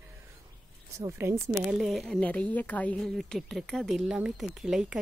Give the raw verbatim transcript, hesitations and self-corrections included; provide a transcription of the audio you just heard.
So friends, மேலே நிறைய காய்கள் விட்டுட்ருக்கு. அது எல்லாமே கிளை காய்.